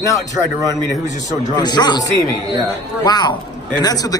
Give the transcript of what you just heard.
Not tried to run me. He was just so drunk he didn't see me. Yeah. Wow. And that's what the